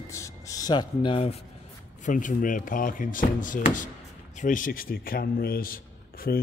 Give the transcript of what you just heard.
Sat nav, front and rear parking sensors, 360 cameras, cruise.